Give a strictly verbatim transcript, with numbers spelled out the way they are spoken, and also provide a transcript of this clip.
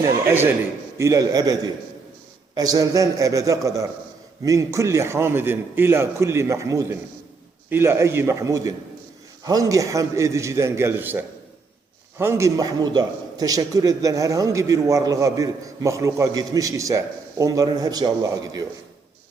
Ezeli ilel ebedi, ezelden ebede kadar, min kulli hamidin ila kulli mahmudin, ila eyyi mahmudin, hangi hamd ediciden gelirse, hangi mahmuda teşekkür edilen herhangi bir varlığa, bir mahluka gitmiş ise onların hepsi Allah'a gidiyor.